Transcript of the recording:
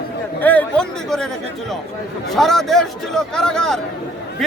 এই বন্দি করে রেখেছিল। সারা দেশ ছিল কারাগার।